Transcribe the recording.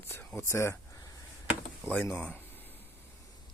Оце лайно.